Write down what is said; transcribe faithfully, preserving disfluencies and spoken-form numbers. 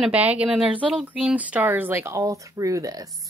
In a bag, and then there's little green stars like all through this.